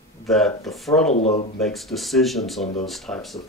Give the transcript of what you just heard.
That the frontal lobe makes decisions on those types of